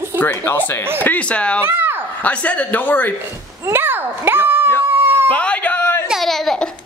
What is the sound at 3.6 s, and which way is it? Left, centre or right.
A child's voice, right.